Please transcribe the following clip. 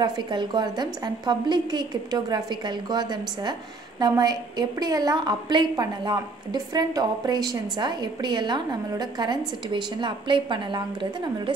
Algorithms and public key cryptographic அல்காரிதம்ஸை நம்ம எப்படியெல்லாம் apply பண்ணலாம், டிஃப்ரெண்ட் ஆப்ரேஷன்ஸாக எப்படியெல்லாம் நம்மளோட கரண்ட் சுச்சுவேஷனில் அப்ளை பண்ணலாங்கிறது நம்மளோட.